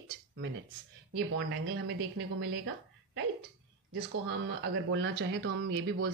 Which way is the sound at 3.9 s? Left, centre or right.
Right.